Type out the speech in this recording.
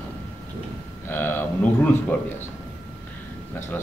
Menurun luar biasa. Nah, salah